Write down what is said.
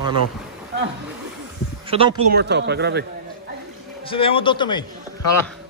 Ah, não. Deixa eu dar um pulo mortal, pai, gravei. Esse daí eu dou também. Olha lá.